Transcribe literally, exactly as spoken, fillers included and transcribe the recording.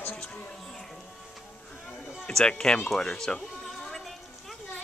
Excuse me. It's a camcorder, so.